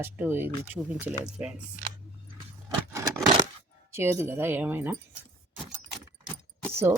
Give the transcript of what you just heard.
First ఇది చూపించలేదు friends, చేదు కదా ఏమైనా. సో.